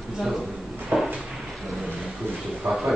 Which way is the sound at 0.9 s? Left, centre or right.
Right.